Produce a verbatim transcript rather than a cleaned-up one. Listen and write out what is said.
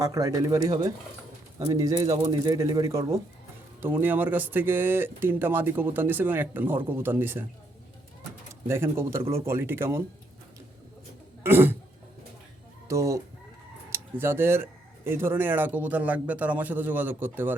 আখড়ায় delivery হবে। আমি নিজেই যাব, নিজেই ডেলিভারি করব। তো উনি আমার কাছ থেকে তিনটা মাদি কবুতর নিছে এবং একটা নর কবুতর নিছে। দেখেন কবুতরগুলোর কোয়ালিটি কেমন। তো যাদের এই ধরনের এড়া কবুতর লাগবে তারা আমার সাথে যোগাযোগ করতে পারে।